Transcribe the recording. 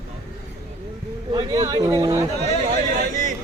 ও।